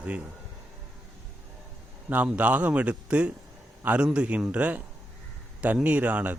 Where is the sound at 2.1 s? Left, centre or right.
Centre.